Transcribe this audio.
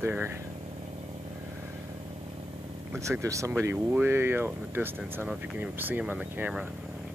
There. Looks like there's somebody way out in the distance. I don't know if you can even see him on the camera.